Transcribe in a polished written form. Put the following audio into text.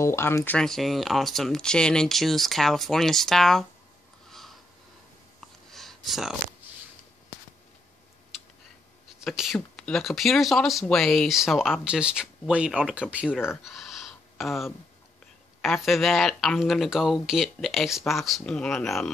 I'm drinking on some gin and juice California style. So the computer's on its way, so I'm just waiting on the computer. After that, I'm gonna go get the Xbox One.